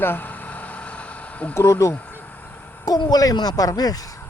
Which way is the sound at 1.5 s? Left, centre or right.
Left.